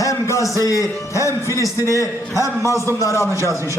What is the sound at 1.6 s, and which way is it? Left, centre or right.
A man's voice, left.